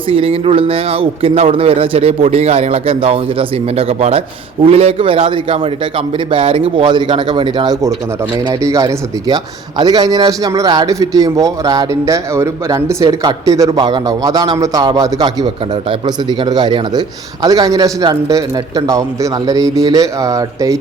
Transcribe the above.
സീലിങ്ങിന്റെ ഉള്ളിൽ നിന്ന് ആ ഉക്കിന്റെ അവിടെ നിന്ന് വരുന്ന ചെറിയ പൊടിയും കാര്യങ്ങളൊക്കെ എന്താവും വെച്ചിട്ട് സിമെൻറ്റൊക്കെ പാടെ ഉള്ളിലേക്ക് വരാതിരിക്കാൻ വേണ്ടിയിട്ട്, കമ്പനി ബാരിങ് പോകാതിരിക്കാനൊക്കെ വേണ്ടിയിട്ടാണ് അത് കൊടുക്കുന്നത് കേട്ടോ. മെയിനായിട്ട് ഈ കാര്യം ശ്രദ്ധിക്കുക. അത് കഴിഞ്ഞതിന് ശേഷം നമ്മൾ റാഡ് ഫിറ്റ് ചെയ്യുമ്പോൾ റാഡിന്റെ ഒരു രണ്ട് സൈഡ് കട്ട് ചെയ്തൊരു ഭാഗം ഉണ്ടാവും. അതാണ് നമ്മൾ താഴ്ഭാഗത്തേക്ക് ആക്കി വെക്കേണ്ടത് കേട്ടോ. എപ്പോഴും ശ്രദ്ധിക്കേണ്ട ഒരു കാര്യമാണത്. അത് കഴിഞ്ഞതിന് ശേഷം രണ്ട് നെറ്റ് ഉണ്ടാവും. ഇത് നല്ല രീതിയിൽ ടൈറ്റ്.